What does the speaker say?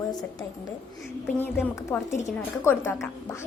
സെറ്റായിട്ടുണ്ട്. പിന്നെ ഇത് നമുക്ക് പുറത്തിരിക്കുന്നവർക്ക് കൊടുത്തു നോക്കാം. ബാ.